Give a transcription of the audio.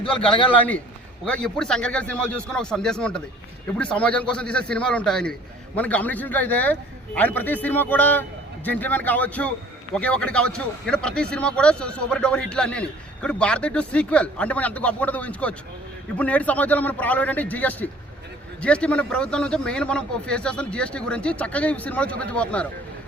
వాళ్ళు గలగలని ఒక ఎప్పుడు శంకర్ గారి సినిమాలు చూసుకుని ఒక సందేశం ఉంటుంది. ఎప్పుడు సమాజం కోసం తీసే సినిమాలు ఉంటాయని మనం గమనించినట్లయితే ఆయన ప్రతి సినిమా కూడా జెంటిల్మెన్ కావచ్చు, ఒకే ఒకటి కావచ్చు, ఇక్కడ ప్రతి సినిమా కూడా సూపర్ డూపర్ హిట్లు అన్నీ. ఇక్కడ భారతీయ 2 సీక్వెల్ అంటే మనం ఎంత గొప్పగా ఉంటుందో ఊహించుకోవచ్చు. ఇప్పుడు నేటి సమాజంలో మన ప్రాబ్లం ఏంటంటే జిఎస్టీ. మన ప్రభుత్వం నుంచి మెయిన్ మనం ఫేస్ చేస్తున్న జిఎస్టీ గురించి చక్కగా ఈ సినిమాలో చూపించబోతున్నారు.